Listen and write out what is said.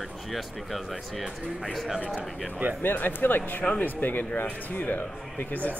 just because I see it's ice heavy to begin with. Yeah, man, I feel like Chum is big in draft too, though, because it's